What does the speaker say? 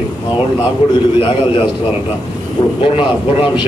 మా వాళ్ళు నాకు కూడా తెలియదు, యాగాలు చేస్తున్నారట. ఇప్పుడు పూర్ణాభిషేకం.